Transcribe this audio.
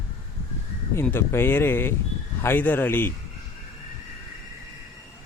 இந்த பெயரே ஹைதர் அலி.